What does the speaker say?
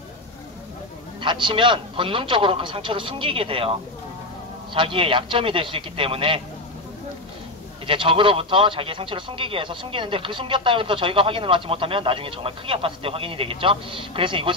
다치면 본능적으로 그 상처를 숨기게 돼요. 자기의 약점이 될 수 있기 때문에 이제 적으로부터 자기의 상처를 숨기기 위해서 숨기는데, 그 숨겼다고 해서 저희가 확인을 하지 못하면 나중에 정말 크게 아팠을 때 확인이 되겠죠. 그래서 이곳.